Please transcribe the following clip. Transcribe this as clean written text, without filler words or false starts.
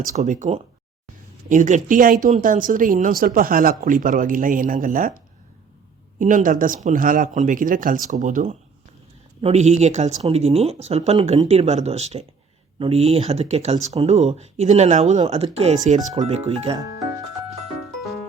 ಕಲಿಸ್ಕೋಬೇಕು. ಇದು ಗಟ್ಟಿ ಆಯಿತು ಅಂತ ಅನಿಸಿದ್ರೆ ಇನ್ನೊಂದು ಸ್ವಲ್ಪ ಹಾಲು ಹಾಕ್ಕೊಳ್ಳಿ, ಪರವಾಗಿಲ್ಲ, ಏನಾಗಲ್ಲ. ಇನ್ನೊಂದು ಅರ್ಧ ಸ್ಪೂನ್ ಹಾಲು ಹಾಕ್ಕೊಂಡು ಬೇಕಿದ್ರೆ ಕಲಿಸ್ಕೋಬೋದು. ನೋಡಿ, ಹೀಗೆ ಕಲಿಸ್ಕೊಂಡಿದ್ದೀನಿ. ಸ್ವಲ್ಪನೂ ಗಂಟಿರಬಾರ್ದು ಅಷ್ಟೇ. ನೋಡಿ, ಅದಕ್ಕೆ ಕಲಿಸ್ಕೊಂಡು ಇದನ್ನು ನಾವು ಅದಕ್ಕೆ ಸೇರಿಸ್ಕೊಳ್ಬೇಕು ಈಗ.